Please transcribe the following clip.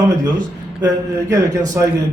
Ediyoruz ve gereken saygıyı.